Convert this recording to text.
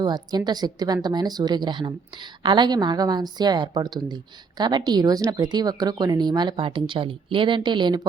అత్యంత శక్తివంతమైన సూర్యగ్రహణం, అలాగే మాఘమాస్య ఏర్పడుతుంది. కాబట్టి ఈ రోజున ప్రతి ఒక్కరూ కొన్ని నియమాలు పాటించాలి. లేదంటే లేనిపోని.